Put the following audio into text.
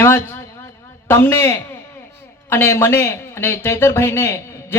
તેમજ તમને અને મને અને ચૈતરભાઈને જે.